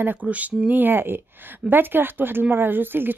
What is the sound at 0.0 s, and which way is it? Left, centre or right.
Speech, right.